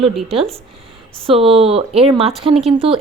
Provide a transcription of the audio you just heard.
Details. So এর মাঝখানে কিন্তু।